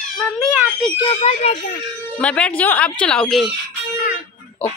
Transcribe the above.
Mummy आप इसके ऊपर बैठ जाओ। मैं बैठ जाऊँ, आप चलाओगे? हाँ।